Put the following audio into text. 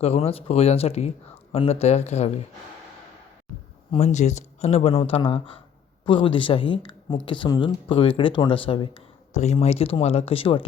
करूनच पूर्वजांसाठी अन्न तयार करावे. म्हणजेच अन्न बनवताना पूर्व दिशा ही मुख्य समजून पूर्वेकडे तोंड असावे. तर ही माहिती तुम्हाला कशी वाटली?